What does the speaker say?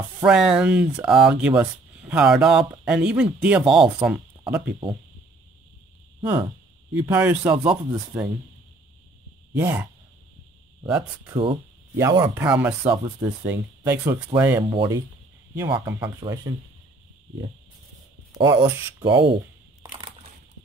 Friends, give us powered up, and even de-evolve some other people. Huh. You power yourselves up with this thing. Yeah. That's cool. Yeah, I want to power myself with this thing. Thanks for explaining, Morty. You're welcome, punctuation. Yeah. Alright, let's go.